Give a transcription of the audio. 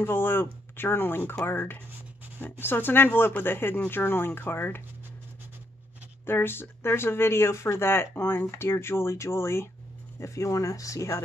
Envelope journaling card. So it's an envelope with a hidden journaling card. There's a video for that on Dear Julie Julie if you want to see how to